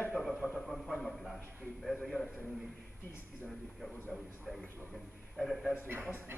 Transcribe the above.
Megtagadhatatlan hanyatlás képe, ez a jelek szerint még 10-15 év kell hozzá, hogy ez teljes legyen. Erre persze, hogy azt